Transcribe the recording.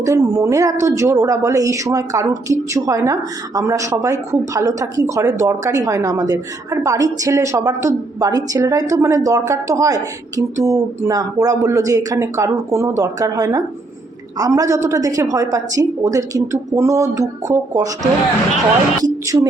ওদের মনের এত জোর, ওরা বলে এই সময় কারুর কিচ্ছু হয় না, আমরা সবাই খুব ভালো থাকি, ঘরে দরকারই হয় না আমাদের। আর বাড়ির ছেলে সবার তো, বাড়ির ছেলেরাই তো মানে দরকার তো হয়, কিন্তু না, ওরা বললো যে এখানে কারুর কোনো দরকার হয় না। আমরা যতটা দেখে ভয় পাচ্ছি, ওদের কিন্তু কোনো দুঃখ কষ্ট ভয় কিচ্ছু নেই।